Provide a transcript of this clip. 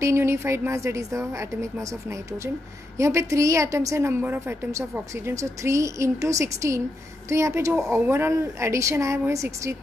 Unified mass, that is the atomic mass of nitrogen. यहाँ पे 3 atoms है, number of atoms of oxygen, so 3 into 16, तो यहाँ पे जो ओवरऑल एडिशन आया वो है 63।